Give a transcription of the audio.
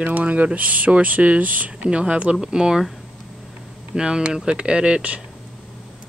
You're going to want to go to sources, and you'll have a little bit more. Now I'm going to click edit.